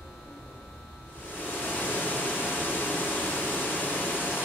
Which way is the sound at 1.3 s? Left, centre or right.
Left.